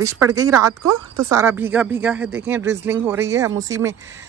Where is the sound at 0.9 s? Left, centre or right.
Right.